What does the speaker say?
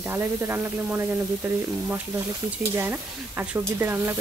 ডালের ভিতরে রান্না করলে মনে হয় যেন ভিতরে মশলা টশলা কিছুই যায় না, আর সবজিতে রান্না।